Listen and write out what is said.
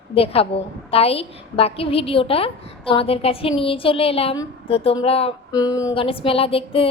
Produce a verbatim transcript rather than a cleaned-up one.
দেখাবো। তাই বাকি ভিডিওটা তোমাদের কাছে নিয়ে চলে এলাম। তো তোমরা গণেশ মেলা দেখতে।